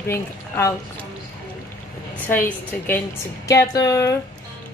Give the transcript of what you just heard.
Bring out the taste again together.